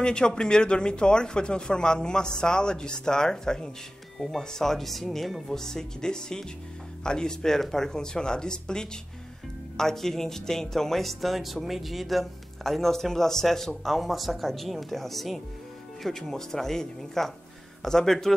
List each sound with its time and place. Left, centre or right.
0.0 s speech: centre